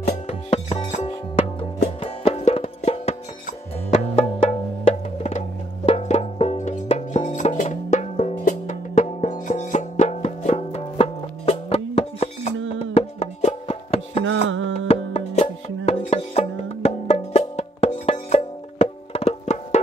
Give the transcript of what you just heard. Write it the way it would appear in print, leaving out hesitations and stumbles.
Krishna Krishna, Hare Rama, Hare Rama, Krishna Krishna Krishna Krishna.